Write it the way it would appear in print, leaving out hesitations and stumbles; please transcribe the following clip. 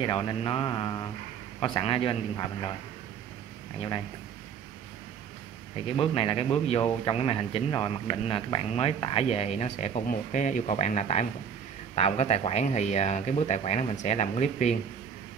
Rồi nên nó có sẵn ở trên điện thoại mình rồi. Bạn vô đây thì cái bước này là cái bước vô trong cái màn hình chính rồi. Mặc định là các bạn mới tải về thì nó sẽ có một cái yêu cầu bạn là tạo một cái tài khoản, thì cái bước tài khoản đó mình sẽ làm một clip riêng.